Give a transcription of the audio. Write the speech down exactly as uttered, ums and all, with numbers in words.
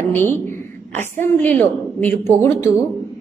అసెంబ్లీలో మీరు పొగుడుతూ.